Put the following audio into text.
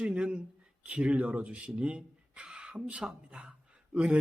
있는 길을 열어주시니 감사합니다. 은혜.